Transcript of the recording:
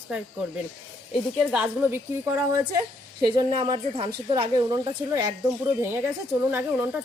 Subscribe করবেন। এদিকের গাছগুলো বিক্রি করা হয়েছে, সেই জন্য আমার যে ধান সিদ্ধর আগে উনুনটা ছিল একদম পুরো ভেঙে গেছে। চলুন আগে উনুনটা।